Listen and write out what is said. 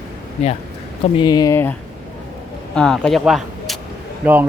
เนี่ยก็มี ก็เรียกว่า รอง